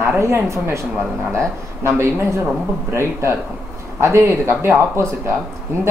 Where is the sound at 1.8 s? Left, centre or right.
Right.